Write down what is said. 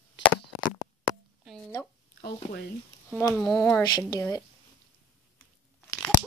Nope. Hulk win. One more should do it.